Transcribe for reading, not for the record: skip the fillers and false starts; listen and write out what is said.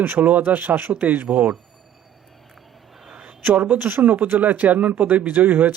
16,723 vote. Charbhadrasan উপজেলায় chairman পদে বিজয়ী হয়েছে।